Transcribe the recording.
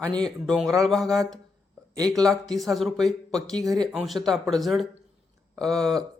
आणि डोंगराळ भागात 1,30,000 रुपये, पक्की घरे अंशतः पडझड.